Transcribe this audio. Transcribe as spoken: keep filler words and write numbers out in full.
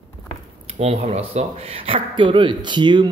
뭐함으로써 학교를 지음.